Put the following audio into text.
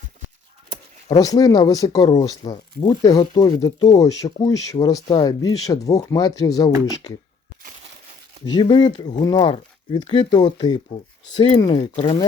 Рослина високоросла. Будьте готові до того, що кущ виростає більше 2 метрів заввишки. Гібрид Гунар відкритого типу, сильної кореневої.